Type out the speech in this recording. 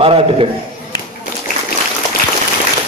பாராட்டுகள்.